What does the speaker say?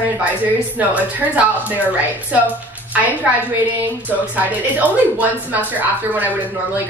My advisors, no, it turns out they were right. So I am graduating, so excited. It's only one semester after when I would have normally